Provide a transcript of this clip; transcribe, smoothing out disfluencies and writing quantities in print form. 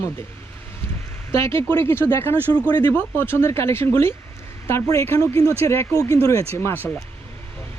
মধ্যে। তো এক এক করে কিছু দেখানো শুরু করে দিব পছন্দের কালেকশনগুলি। তারপর এখানেও কিন্তু হচ্ছে র্যাকও কিন্তু রয়েছে মাশাআল্লাহ।